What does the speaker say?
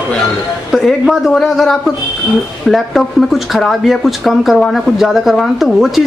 तो एक बात और है, अगर आपको लैपटॉप में कुछ खराबी है, कुछ कम करवाना, कुछ ज़्यादा करवाना, तो वो चीज़।